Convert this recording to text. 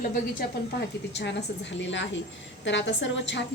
बगीचा पण पहा किती छान असं झालेलं आहे. तर आता सर्व छाटणी.